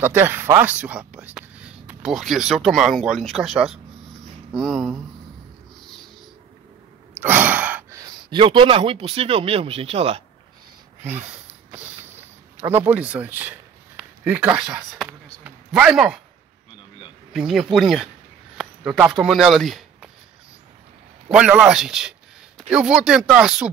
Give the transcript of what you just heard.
Tá até fácil, rapaz. Porque se eu tomar um golinho de cachaça. E eu tô na rua impossível mesmo, gente. Olha lá. Anabolizante. E cachaça. Vai, irmão! Pinguinha purinha. Eu tava tomando ela ali. Olha lá, gente. Eu vou tentar subir.